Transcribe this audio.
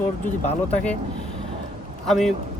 যদি ভালো থাকে, আমি।